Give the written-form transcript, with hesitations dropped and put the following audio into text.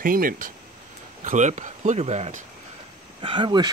Entertainment clip. Look at that. I wish